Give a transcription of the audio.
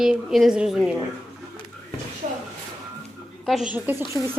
І не зрозуміло. Каже, що 1800.